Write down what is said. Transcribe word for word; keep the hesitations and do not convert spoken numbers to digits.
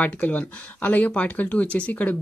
Particle one. అలాగే particle two వచ్చేసి ఇక్కడ.